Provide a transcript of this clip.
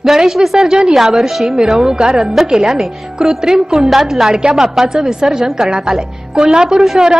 गणेश विसर्जन यावर्षी मिरवणुका रद्द केल्याने कृत्रिम कुंडात लाडक्या बाप्पाचं विसर्जन करण्यात आलंय. कोल्हापूर शहरात.